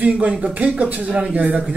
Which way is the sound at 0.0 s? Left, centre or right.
Right.